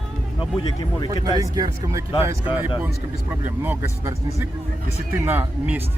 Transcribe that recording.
На будь-якій мові, Хоть на китайській. Венгерском, на китайском, на японском, без проблем. Но государственный язык, если ты на месте.